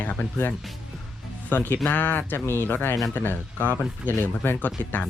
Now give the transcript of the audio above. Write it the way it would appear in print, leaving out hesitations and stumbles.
ครับเพื่อนๆ ส่วนคลิปหน้าจะมีรถอะไรนำเสนอ ก็อย่าลืมเพื่อนๆกดติดตาม